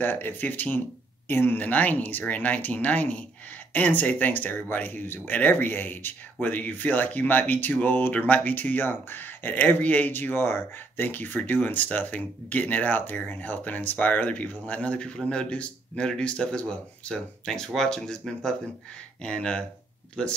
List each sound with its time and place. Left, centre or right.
0.0 s speech: left
1.6 s speech: left